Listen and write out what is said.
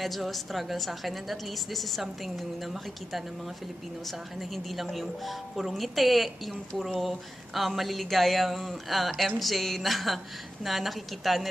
Medyo struggle sa akin. And at least this is something new na makikita ng mga Filipino sa akin na hindi lang yung puro ngiti, yung puro maliligayang MJ na nakikita nila.